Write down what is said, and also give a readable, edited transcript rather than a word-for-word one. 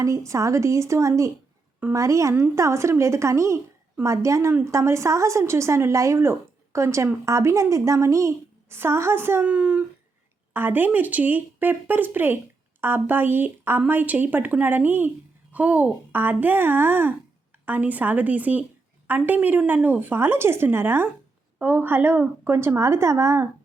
అని సాగదీస్తూ అంది. మరీ అంత అవసరం లేదు, కానీ మధ్యాహ్నం తమరి సాహసం చూశాను లైవ్లో, కొంచెం అభినందిద్దామని. సాహసం? అదే మిర్చి, పెప్పర్ స్ప్రే. అబ్బాయి అమ్మాయి చెయ్యి పట్టుకున్నాడని. హో అదా అని సాగదీసి, అంటే మీరు నన్ను ఫాలో చేస్తున్నారా? ఓ హలో, కొంచెం ఆగుతావా?